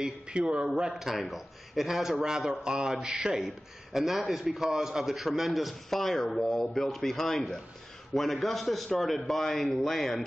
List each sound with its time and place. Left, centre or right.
0.0 s a man's voice: right
0.7 s a man's voice: centre
1.1 s a man's voice: centre